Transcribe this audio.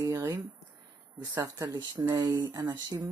צעירים וסבתא לשני אנשים.